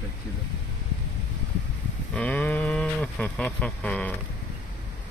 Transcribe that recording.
Отсюда.